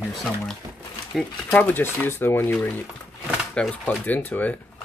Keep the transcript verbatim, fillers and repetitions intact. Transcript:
Here somewhere. You could probably just use the one you were that was plugged into it.